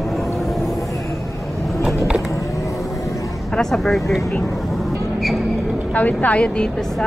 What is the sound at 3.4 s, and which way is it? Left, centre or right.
Speech, centre.